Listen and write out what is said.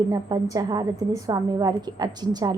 పంచహారతిని స్వామివారికి అర్చించాలి.